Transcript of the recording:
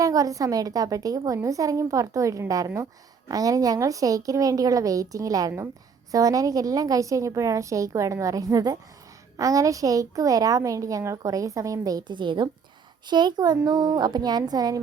ഞാൻ കുറച്ച് സമയമെടുത്ത് അപ്പോഴത്തേക്ക് പൊന്നൂസ് ഇറങ്ങി പുറത്ത് പോയിട്ടുണ്ടായിരുന്നു. അങ്ങനെ ഞങ്ങൾ ഷെയ്ക്കിന് വേണ്ടിയുള്ള വെയിറ്റിങ്ങിലായിരുന്നു. സോനാനിക്ക് എല്ലാം കഴിച്ച് കഴിഞ്ഞപ്പോഴാണ് ഷെയ്ക്ക് വേണമെന്ന് പറയുന്നത്. അങ്ങനെ ഷെയ്ക്ക് വരാൻ വേണ്ടി ഞങ്ങൾ കുറേ സമയം വെയിറ്റ് ചെയ്തു. ഷെയ്ക്ക് വന്നു. അപ്പം ഞാൻ സോനാനി.